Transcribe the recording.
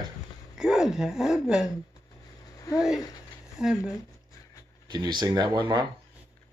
Good heaven. Great heaven. Can you sing that one, Mom?